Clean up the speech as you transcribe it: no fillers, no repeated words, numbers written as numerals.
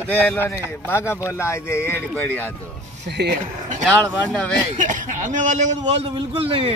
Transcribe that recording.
दे लो नहीं, बागा बोला दे, एड़ी पड़ी आ तो। सही है। यार बांडा वे। आने वाले को तो बॉल तो बिल्कुल नहीं है।